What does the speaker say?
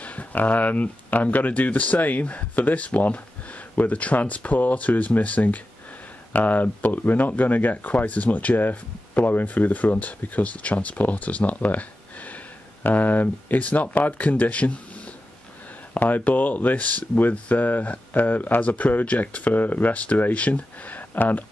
I'm going to do the same for this one where the transporter is missing, but we're not going to get quite as much air blowing through the front because the transporter's not there. It's not bad condition. I bought this with as a project for restoration, and